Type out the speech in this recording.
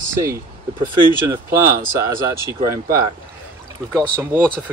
See the profusion of plants that has actually grown back. We've got some water for